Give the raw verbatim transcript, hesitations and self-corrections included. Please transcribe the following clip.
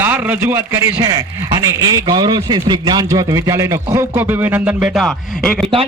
રજૂઆત કરી છે અને એ ગૌરવ છે શ્રી જ્ઞાન જ્યોત વિદ્યાલયનો. ખૂબ ખૂબ અભિનંદન બેટા. એક.